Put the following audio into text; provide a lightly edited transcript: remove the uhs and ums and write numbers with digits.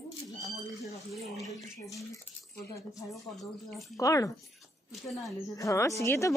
କ'ଣ? ହଁ, ସିଏ ତ।